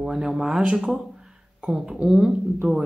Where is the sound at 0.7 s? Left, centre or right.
Centre.